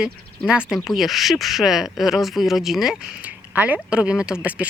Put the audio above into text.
Następuje szybszy rozwój rodziny, ale robimy to w bezpieczny